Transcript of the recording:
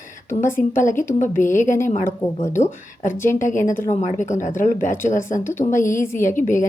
ತುಂಬ ಸಿಂಪಲಾಗಿ ತುಂಬ ಬೇಗನೆ ಮಾಡ್ಕೋಬೋದು. ಅರ್ಜೆಂಟಾಗಿ ಏನಾದರೂ ನಾವು ಮಾಡಬೇಕು ಅಂದರೆ, ಅದರಲ್ಲೂ ಬ್ಯಾಚುಲರ್ಸ್ ಅಂತೂ ತುಂಬ ಈಸಿಯಾಗಿ ಬೇಗನೆ.